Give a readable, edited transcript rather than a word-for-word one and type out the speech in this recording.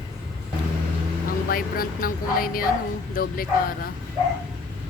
Ang vibrant ng kulay ni ano, doble cara.